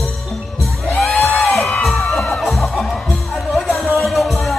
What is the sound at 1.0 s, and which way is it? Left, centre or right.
Music, centre.